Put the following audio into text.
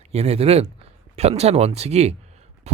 얘네들은 편찬 원칙이.